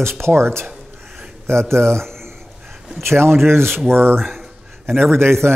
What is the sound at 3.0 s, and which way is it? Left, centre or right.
Speech, right.